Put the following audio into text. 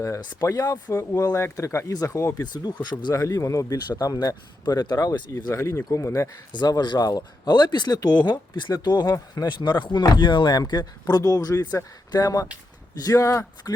Спаяв у електрика і заховав під сидуху, щоб взагалі воно більше там не перетиралось і взагалі нікому не заважало. Але після того, значить, на рахунок ЄЛМки продовжується тема. Я включив.